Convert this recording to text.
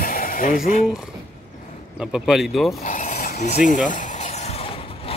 Bonjour na papa Lidor Nzinga.